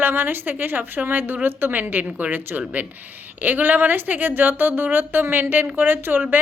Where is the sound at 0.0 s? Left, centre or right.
Right.